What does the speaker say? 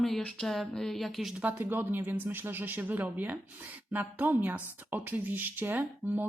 Jeszcze jakieś 2 tygodnie, więc myślę, że się wyrobię. Natomiast oczywiście